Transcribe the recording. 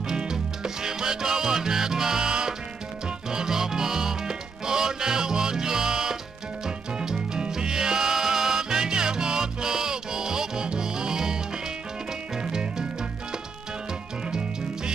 Shimwe twawoneka nolopo one wojo. Fia menye moto bobo.